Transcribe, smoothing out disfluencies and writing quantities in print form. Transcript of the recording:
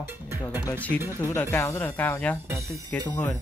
Kiểu dòng đời 9 các thứ đời cao rất là cao nhá. Thiết kế thông hơi này.